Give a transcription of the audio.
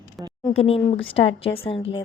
ఇంకా నేను ముగ్గు స్టార్ట్ చేశాను. లేదు.